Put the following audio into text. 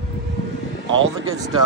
All the good stuff.